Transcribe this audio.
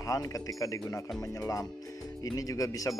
Ketika digunakan menyelam. Ini juga bisa.